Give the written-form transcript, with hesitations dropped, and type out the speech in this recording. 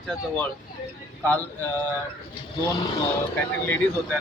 च्या जवळ काल दोन काहीतरी लेडीज होत्या.